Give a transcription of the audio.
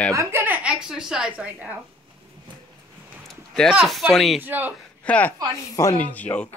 I'm going to exercise right now. That's a funny joke. Funny joke.